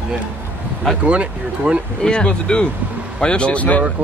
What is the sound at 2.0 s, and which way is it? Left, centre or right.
Speech, centre.